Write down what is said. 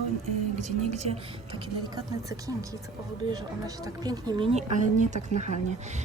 Gdzieniegdzie takie delikatne cekinki, co powoduje, że ona się tak pięknie mieni, ale nie tak nachalnie.